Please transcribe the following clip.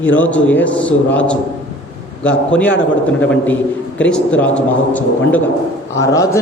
ఈరోజు యేసు రాజుగా కొనియాడబడుతున్నటువంటి క్రీస్తు రాజు మహోత్సవ పండుగ. ఆ రాజు.